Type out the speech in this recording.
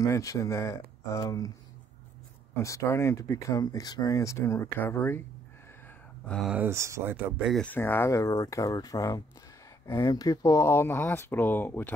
Mention that I'm starting to become experienced in recovery. This is like the biggest thing I've ever recovered from. And people all in the hospital would